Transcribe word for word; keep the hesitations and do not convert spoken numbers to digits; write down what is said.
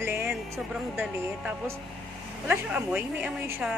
Blend. Sobrang dali. Tapos, wala siyang amoy. May amoy siya.